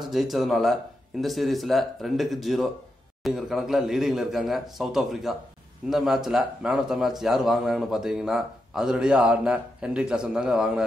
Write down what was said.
ஜெயிச்சதுனால இந்த சீரீஸில் 2-0 அப்படிங்கிற கணக்கில் லீடிங்கில் இருக்காங்க சவுத் ஆஃப்ரிக்கா. இந்த மேட்ச்சில் man of the match யார் வாங்கினாங்கன்னு பார்த்தீங்கன்னா அதிரடியாக ஆடின ஹென்ரி கிளாசன் தாங்க வாங்கினார்.